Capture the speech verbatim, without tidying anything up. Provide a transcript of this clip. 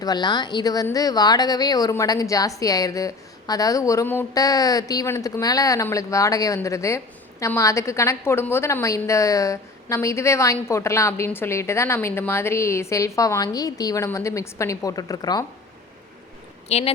வரலாம். இது வந்து வாடகவே ஒரு மடங்கு ஜாஸ்தி ஆயிடுது. அதாவது ஒரு மூட்டை தீவனத்துக்கு மேலே நம்மளுக்கு வாடகை வந்துடுது. நம்ம அதுக்கு கணக்கு போடும்போது நம்ம இந்த நம்ம இதுவே வாங்கி போட்டுடலாம் அப்படின்னு சொல்லிட்டு தான் நம்ம இந்த மாதிரி செல்ஃபாக வாங்கி தீவனம் வந்து மிக்ஸ் பண்ணி போட்டுட்ருக்குறோம். என்ன.